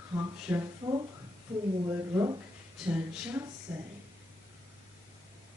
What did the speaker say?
Half shuffle, forward rock, turn chasse.